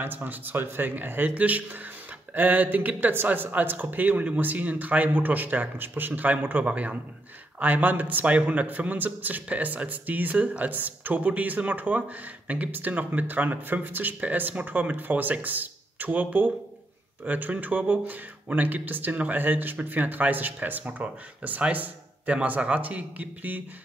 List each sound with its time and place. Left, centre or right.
0.0 s a man's voice: right